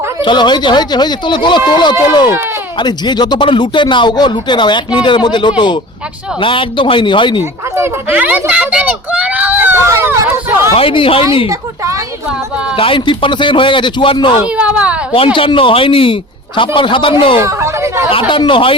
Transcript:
চলো, হয়েছে হয়েছে হয়েছে, তোলো তোলো তোলো তোলো। আরে যে যত পারো লুটে নাও গো, লুটে নাও, 1 মিনিটের মধ্যে লোটো। 100। না, একদম হয়নি, হয়নি। আরে তাড়াতাড়ি করো। হয়নি, হয়নি। টাইম 53 সেকেন্ড হয়ে গেছে। 54, বাবা। 55 হয়নি, 56, 57, 58 হয়নি।